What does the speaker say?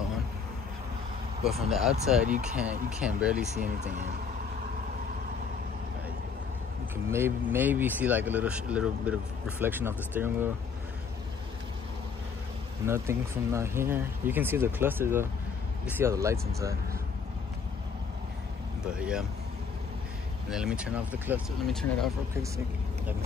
On. But from the outside, you can't barely see anything in. Like, you can maybe see like a little bit of reflection off the steering wheel. Nothing from out here. You can see the cluster though. You can see all the lights inside. But yeah. And then let me turn off the cluster. Let me turn it off real quick so I can